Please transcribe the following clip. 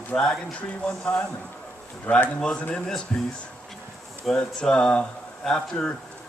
Dragon tree one time, and the dragon wasn't in this piece. But after